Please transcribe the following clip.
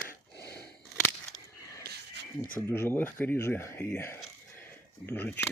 Це дуже легко ріже і дуже чисто.